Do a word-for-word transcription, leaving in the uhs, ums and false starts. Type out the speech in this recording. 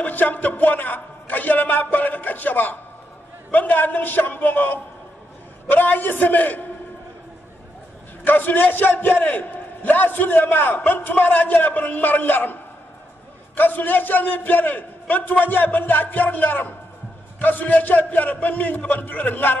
Bi chaŋ ti bɔna ka yɛla maa baligi ka chɛ ba. Bɛ ni daa niŋ shɛm m-bɔŋɔ, bɛ daa yiɣisimi ka zuliya shɛli beni, lala zuliya maa bɛ tuma daa nyɛla bɛ ni ŋmari ŋarim, ka zuliya shɛli mi beni bɛ tuma nyɛla bɛ ni daa kpɛri ŋarim, ka zuliya shɛli beni bɛ mi nyɛ bɛn duɣiri ŋarim.